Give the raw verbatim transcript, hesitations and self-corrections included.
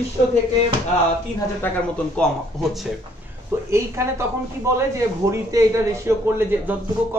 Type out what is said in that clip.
থেকে তিন হাজার টাকার মতন কম হচ্ছে। তো এইখানে তখন কি বলে যে ভরিতে এটা রেশিও করলে যে যতটুকু।